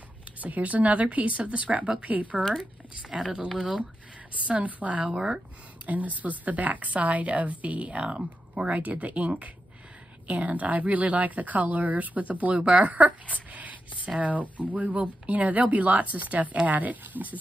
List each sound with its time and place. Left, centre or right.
0.4 s speech: right
3.0 s speech: centre
4.5 s speech: right
5.0 s speech: centre
5.9 s speech: right